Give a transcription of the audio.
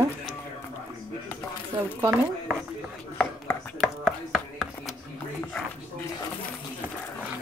So comment.